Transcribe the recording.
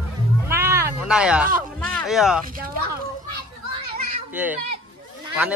Menang. Menang ya? Oh, menang. Iya. Insyaallah. Piye? Wani.